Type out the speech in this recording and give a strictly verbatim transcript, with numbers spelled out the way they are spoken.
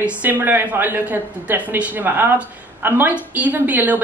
Similar if I look at the definition in my abs. I might even be a little bit